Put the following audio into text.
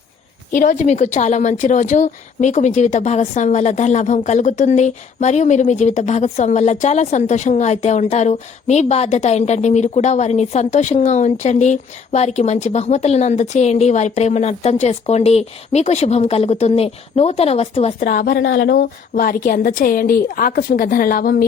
ఈరోజు మీకు చాలా మంచి రోజు. మీకు మీ జీవిత భాగస్వామి వల్ల ధనలాభం కలుగుతుంది. మరియు మీరు మీ జీవిత భాగస్వామి వల్ల చాలా సంతోషంగా అయితే ఉంటారు. మీ బాధ్యత ఏంటంటే మీరు కూడా వారిని సంతోషంగా ఉంచండి. వారికి మంచి బహుమతులను అందచేయండి. వారి ప్రేమను అర్థం చేసుకోండి. మీకు శుభం కలుగుతుంది. నూతన వస్తు వస్త్ర ఆభరణాలను వారికి అందచేయండి. ఆకస్మిక ధనలాభం.